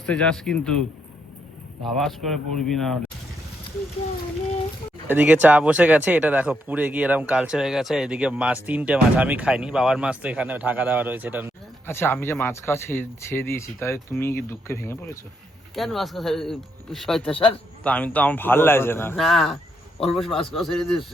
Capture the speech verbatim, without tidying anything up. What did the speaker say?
যাস কিন্তু ধাবাস করে পড়বি না হলে। এদিকে চা বসে গেছে, এটা দেখো পুড়ে গিয়ে এরকম কালচে হয়ে গেছে। এদিকে মাছ, তিনটে মাছ আমি খাইনি, বাবার মাছ তো এখানে ঢাকা দেওয়া রয়েছে এটা। আচ্ছা, আমি যে মাছ খাওয়া ছেড়ে ছেড়ে দিয়েছি, তাই তুমি কি দুঃখে ভেঙে পড়েছো? কেন মাছ খাওয়া শয়তান? তো আমি তো আমার ভাল লাগছে না। না, অল্প মাছ খাওয়া ছেড়ে দিস.